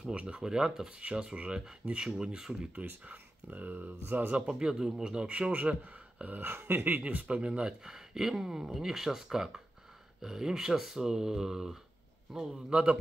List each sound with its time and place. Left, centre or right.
0.0 s speech: centre
2.7 s speech: right
4.4 s speech: centre
5.5 s speech: right
6.7 s speech: right
7.0 s speech: right
7.8 s speech: centre